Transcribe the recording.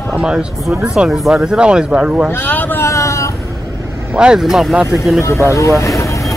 Primary school. So this one is Baruwa. See, that one is Baruwa. Why is the map now taking me to Baruwa?